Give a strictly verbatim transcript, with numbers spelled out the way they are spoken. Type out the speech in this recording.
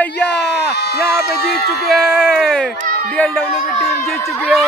भैया यहाँ पे जीत चुके हैं, D L W की टीम जीत चुकी है।